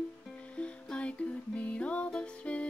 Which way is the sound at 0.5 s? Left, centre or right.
Centre.